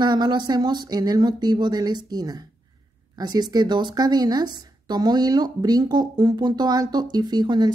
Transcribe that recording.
Nada más lo hacemos en el motivo de la esquina. Así es que dos cadenas, tomo hilo, brinco un punto alto y fijo en el